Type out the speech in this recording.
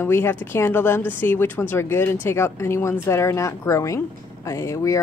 We have to candle them to see which ones are good and take out any ones that are not growing. We